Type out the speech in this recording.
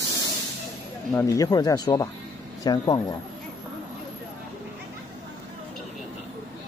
那你一会儿再说吧，先逛逛。